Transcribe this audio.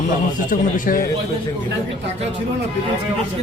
আমরা সংশ্লিষ্ট কোনো বিষয়ে টাকা ছিল না।